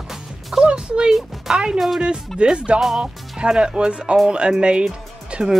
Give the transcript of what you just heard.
closely, I noticed this doll was on a made to